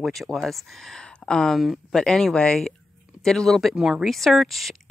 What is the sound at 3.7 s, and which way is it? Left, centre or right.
Speech, centre.